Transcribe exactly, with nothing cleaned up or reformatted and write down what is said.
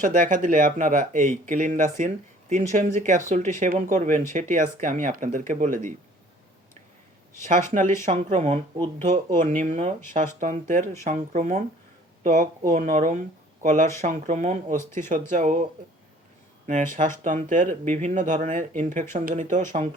দেখা দিলে আপনারা এই ক্লিন্ডাসিন তিনশো এমজি ক্যাপসুলটি সেবন করবেন, সেটি আজকে আমি আপনাদেরকে বলে দিই। শ্বাসনালীর সংক্রমণ, ঊর্ধ্ব ও নিম্ন শ্বাসতন্ত্রের সংক্রমণ, ত্বক ও নরম কলার সংক্রমণ, অস্থিসজ্জা ও শ্বাসতন্ত্রের বিভিন্ন ধরনের ইনফেকশনজনিত সংক্রমণ।